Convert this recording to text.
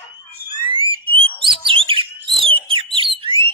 (no speech)